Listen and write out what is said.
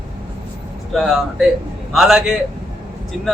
అంటే అలాగే చిన్న.